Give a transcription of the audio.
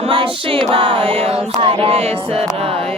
నమః శివాయ సర్వేశ్వరాయ.